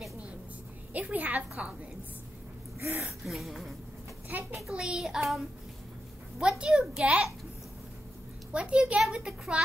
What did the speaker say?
It means. If we have comments. Technically, what do you get? What do you get with the cross?